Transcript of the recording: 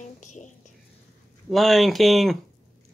King. Lion King.